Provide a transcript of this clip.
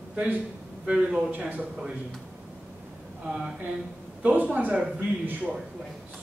There is very low chance of collision. And those ones are really short, like